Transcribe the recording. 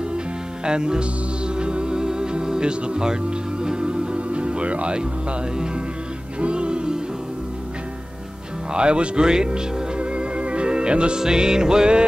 And this is the part where I cry. I was great in the scene where.